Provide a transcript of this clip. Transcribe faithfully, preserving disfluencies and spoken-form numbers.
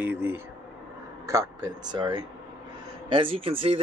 The cockpit, sorry. As you can see,